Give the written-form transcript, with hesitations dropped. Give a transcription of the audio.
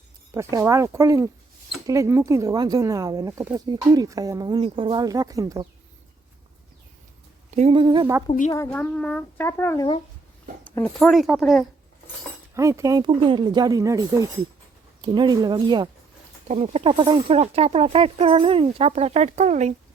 પછી આ વાલ ખોલીને એટલે જ મૂકી તો વાંધો ના આવે, નકર પછી પૂરી થાય આમાં ઊની કોર વાલ રાખીને તો. એવું બધું છે. બાપુ ગયા ગામમાં ચાપડા લેવા અને થોડીક આપણે અહીંથી અહીં પૂગીને એટલે જાડી નળી ગઈ હતી કે નળી લેવા ગયા. તમે ફટાફટ અહીં થોડાક ચાપડા ટાઈટ કરવાના હોય ને, ચાપડા ટાઈટ કરી લઈ.